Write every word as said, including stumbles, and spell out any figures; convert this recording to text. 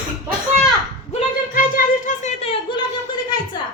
बसा, गुलाबजाम खायच्या आधी ठसका येतोय. गुलाबजाम कधी खायचा?